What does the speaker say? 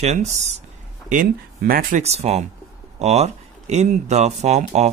In matrix form or in the form of